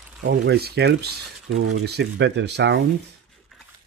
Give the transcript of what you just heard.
Always helps to receive better sound.